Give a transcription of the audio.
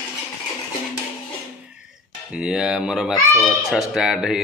ଇଏ ଆମର ମାଛ ବଛା ଷ୍ଟାର୍ଟ।